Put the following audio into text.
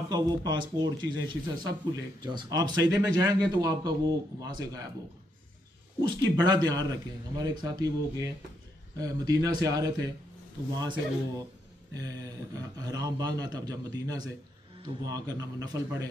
आपका वो पासपोर्ट, चीज़ें चीज़ें सब कुछ ले, आप सजदे में जाएंगे तो आपका वो वहाँ से गायब होगा। उसकी बड़ा ध्यान रखें। हमारे एक साथी वो गए, मदीना से आ रहे थे, तो वहाँ से वो एहराम बांधना था जब मदीना से, तो वहाँ का नफल पढ़े।